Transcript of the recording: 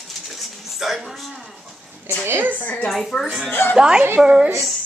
It's diapers. It is? Diapers? Diapers?